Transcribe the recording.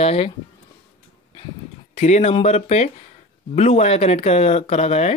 है। 3 नंबर पे blue wire connect करा गया है।